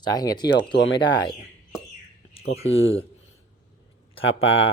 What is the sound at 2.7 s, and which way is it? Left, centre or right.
Speech, left.